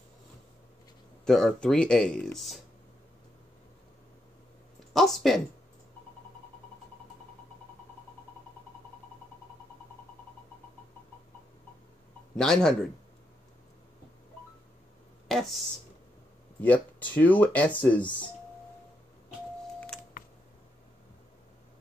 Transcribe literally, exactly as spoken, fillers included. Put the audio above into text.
There are three A's. I'll spin. nine hundred. S. Yep, two S's.